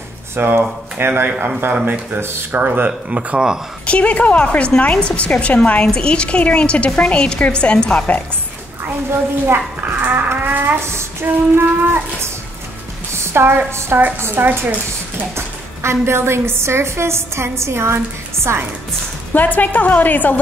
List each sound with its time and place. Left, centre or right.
0.4 s a woman's voice: right
2.6 s speech: right
3.8 s a woman's voice: left
9.9 s speech: right
10.8 s a woman's voice: right
13.1 s music: right
13.7 s a woman's voice: right
14.3 s a woman's voice: right
19.3 s a woman's voice: left